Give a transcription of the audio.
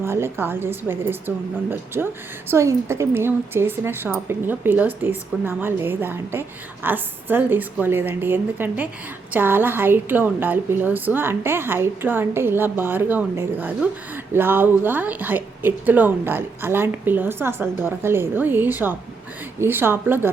వాళ్ళే కాల్ చేసి బెదిరిస్తూ ఉండుండొచ్చు. సో ఇంతకీ మేము చేసిన షాపింగ్లో పిలోస్ తీసుకున్నామా లేదా అంటే అస్సలు తీసుకోలేదండి. ఎందుకంటే చాలా హైట్లో ఉండాలి పిలోస్. అంటే హైట్లో అంటే ఇలా బారుగా ఉండేది కాదు, లావుగా ఎత్తులో ఉండాలి. అలాంటి పిలోస్ అసలు దొరకలేదు ఈ షాప్లో.